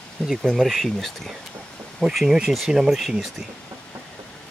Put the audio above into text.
Видите, какой он морщинистый. Очень-очень сильно морщинистый.